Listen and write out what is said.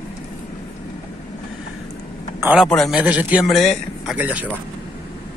Ahora por el mes de septiembre, aquel ya se va.